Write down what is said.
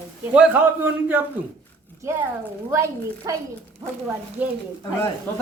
કોઈ ખાવા પીવાનું નથી આપતું? જે હોય એ ખાઈએ, ભગવાન જે ખાઈએ.